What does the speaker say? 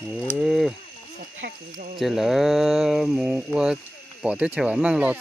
Ces lawv mus ua pom teb chaws vam meej los.